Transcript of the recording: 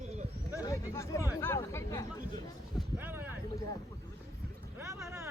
Права грай!